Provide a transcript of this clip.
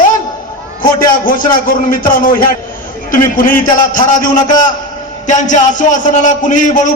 खोट्या घोषणा करून मित्रांनो, ह्या तुम्ही कुणीही त्याला थारा देऊ नका. त्यांच्या आश्वासनाला कुणीही बळू.